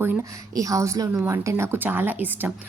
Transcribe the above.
ఈ హౌస్లో నువ్వంటే నాకు చాలా ఇష్టం.